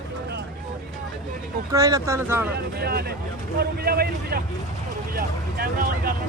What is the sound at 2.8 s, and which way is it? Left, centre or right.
Speech, right.